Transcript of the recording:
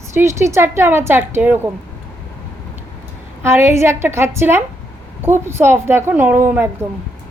সৃষ্টির 4টে, আমার 4টে, এরকম। আর এই যে একটা খাচ্ছিলাম, খুব সফট, দেখো নরম একদম।